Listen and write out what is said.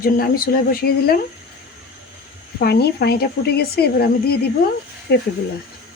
জন্য আমি চুলায় বসিয়ে দিলাম পানিটা ফুটে গেছে। এবার আমি দিয়ে দিব পেঁপেগুলো।